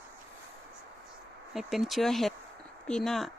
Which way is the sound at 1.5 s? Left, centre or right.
Centre.